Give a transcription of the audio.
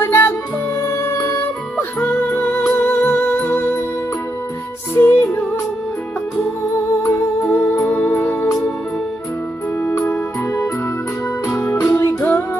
Nagmamahal? Sino ako?